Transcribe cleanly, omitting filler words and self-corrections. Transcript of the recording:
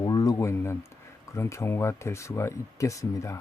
모르고 있는 그런 경우가 될 수가 있겠습니다.